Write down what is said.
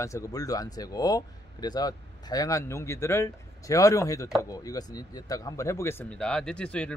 안 새고 물도 안 새고, 그래서 다양한 용기들을 재활용해도 되고, 이것은 이따가 한번 해보겠습니다. 네티소일을.